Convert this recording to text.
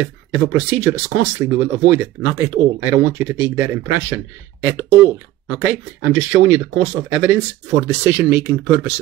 If a procedure is costly, we will avoid it. Not at all. I don't want you to take that impression at all. Okay? I'm just showing you the cost of evidence for decision-making purposes.